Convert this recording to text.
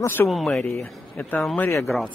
Нашей мэрии. Это мэрия Граца.